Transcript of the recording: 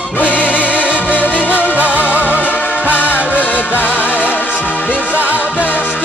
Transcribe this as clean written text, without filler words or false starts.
We're building a love paradise is our.